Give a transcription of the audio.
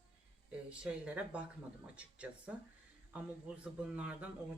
Şeylere bakmadım açıkçası. Ama bu zıbınlardan.